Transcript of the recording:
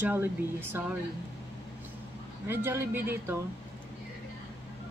Jollibee, sorry. May Jollibee dito.